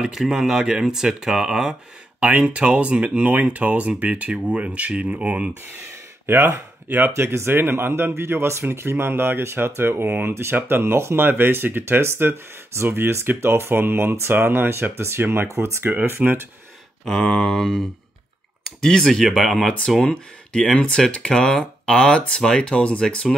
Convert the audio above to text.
Klimaanlage MZKA 1000 mit 9000 BTU entschieden. Und ja, ihr habt ja gesehen im anderen Video, was für eine Klimaanlage ich hatte. Und ich habe dann nochmal welche getestet, so wie es gibt auch von Monzana. Ich habe das hier mal kurz geöffnet. Diese hier bei Amazon, die MZK A2600.